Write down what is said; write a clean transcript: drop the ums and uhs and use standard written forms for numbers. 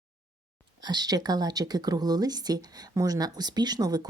А ще калачики круглолисті можна успішно використовувати.